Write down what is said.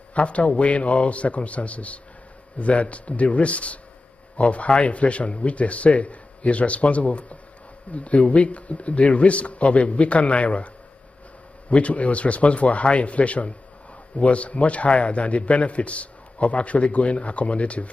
After weighing all circumstances, that the risks of high inflation, which they say is responsible, the risk of a weaker naira, which was responsible for high inflation, was much higher than the benefits of actually going accommodative.